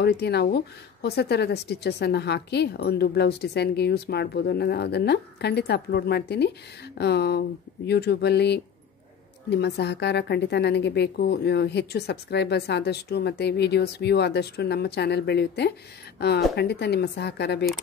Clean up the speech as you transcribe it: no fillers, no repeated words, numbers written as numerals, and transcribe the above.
ರೀತಿ ನಾವು ಹೊಸ ಥರದ ಸ್ಟಿಚಸನ್ನು ಹಾಕಿ ಒಂದು ಬ್ಲೌಸ್ ಡಿಸೈನ್ಗೆ ಯೂಸ್ ಮಾಡ್ಬೋದು ಅನ್ನೋದನ್ನು ಖಂಡಿತ ಅಪ್ಲೋಡ್ ಮಾಡ್ತೀನಿ. ಯೂಟ್ಯೂಬಲ್ಲಿ ನಿಮ್ಮ ಸಹಕಾರ ಖಂಡಿತ ನನಗೆ ಬೇಕು. ಹೆಚ್ಚು ಸಬ್ಸ್ಕ್ರೈಬರ್ಸ್ ಆದಷ್ಟು ಮತ್ತು ವೀಡಿಯೋಸ್ ವ್ಯೂ ಆದಷ್ಟು ನಮ್ಮ ಚಾನೆಲ್ ಬೆಳೆಯುತ್ತೆ. ಖಂಡಿತ ನಿಮ್ಮ ಸಹಕಾರ ಬೇಕು.